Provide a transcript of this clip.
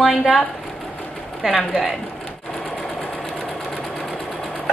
Lined up, then I'm good.